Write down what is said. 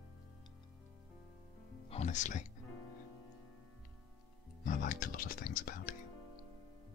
Honestly, I liked a lot of things about you.